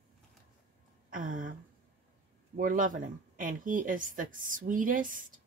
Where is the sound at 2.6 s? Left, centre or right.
Right.